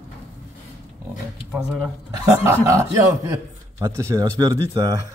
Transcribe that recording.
O, jaki pazura. Ja wiem. Patrzcie się, ośmiornica.